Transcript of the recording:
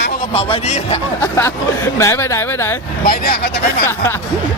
เพราะกระเป๋าใบนี้แหละ ไหนไปไหนไปไหน ใบเนี้ยเขาจะไม่มา